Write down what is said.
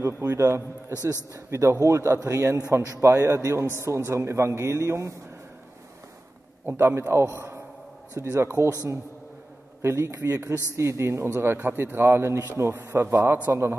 Liebe Brüder, es ist wiederholt Adrienne von Speyr, die uns zu unserem Evangelium und damit auch zu dieser großen Reliquie Christi, die in unserer Kathedrale nicht nur verwahrt, sondern